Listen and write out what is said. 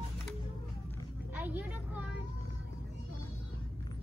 A unicorn.